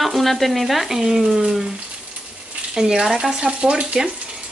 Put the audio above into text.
Una eternidad en llegar a casa porque